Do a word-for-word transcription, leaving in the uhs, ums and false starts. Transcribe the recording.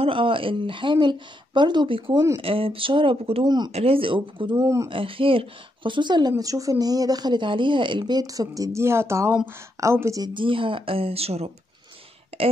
المرأة الحامل برضو بيكون بشارة بقدوم رزق وبقدوم خير، خصوصا لما تشوف ان هي دخلت عليها البيت فبتديها طعام أو بتديها شراب.